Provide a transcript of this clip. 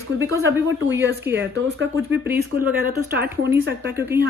School, because अभी वो 2 years की है तो उसका कुछ भी प्री स्कूल वगैरह तो स्टार्ट हो नहीं सकता क्योंकि यहाँ।